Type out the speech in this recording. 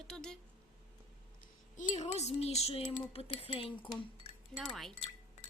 Туди. І розмішуємо потихеньку. Давай.